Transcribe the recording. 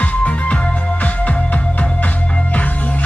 (no speech)